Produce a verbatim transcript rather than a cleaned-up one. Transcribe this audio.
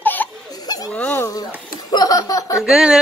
Whoa. It's going a little.